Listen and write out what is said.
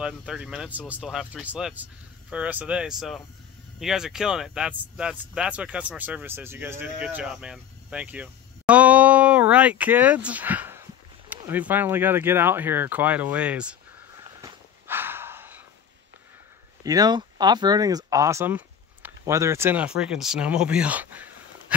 In 30 minutes, so we'll still have 3 sleds for the rest of the day. So you guys are killing it. That's what customer service is. You guys did a good job, man. Thank you. All right, kids. We finally got to get out here quite a ways. You know, off-roading is awesome, whether it's in a freaking snowmobile.